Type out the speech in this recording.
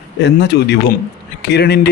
എന്ന ചോദ്യവും കിരണിന്റെ.